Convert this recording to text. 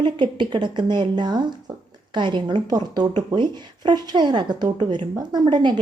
കെട്ടിക്കിടക്കുന്ന എല്ലാ കാര്യങ്ങളും പുറത്തോട്ട് പോയി ഫ്രഷ് എയർ അകത്തോട്ട് വരുമ്പോൾ നമ്മുടെ.